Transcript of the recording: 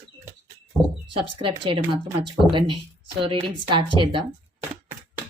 Subscribe చేయడం మాత్రం మర్చిపోకండి. So reading start చేద్దాం.